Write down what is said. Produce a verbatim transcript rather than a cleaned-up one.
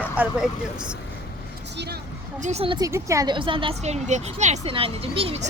Arabaya gidiyoruz. Şiran, dün sana teklif geldi özel ders veririm diye. Versene anneciğim benim için.